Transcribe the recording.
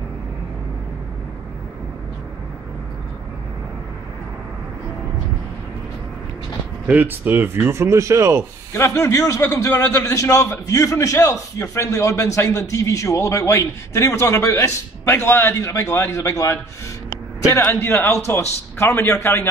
It's the View from the Shelf. Good afternoon, viewers. Welcome to another edition of View from the Shelf, your friendly Oddbins Hyndland TV show all about wine. Today we're talking about this big lad. He's a big lad. He's a big lad. Terra Andina Altos, Carmenere.